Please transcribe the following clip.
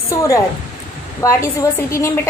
Surat. What is your city name, beta?